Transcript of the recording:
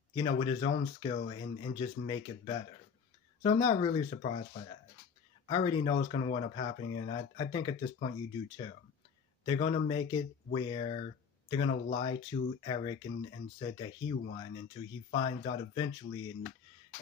You know, with his own skill and just make it better. So I'm not really surprised by that. I already know it's going to wind up happening, and I think at this point you do too. They're going to make it where they're going to lie to Eric and said that he won until he finds out eventually. And